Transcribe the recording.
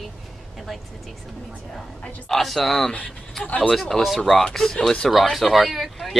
I'd like to do something like that. Awesome. Alyssa rocks. Alyssa rocks so hard.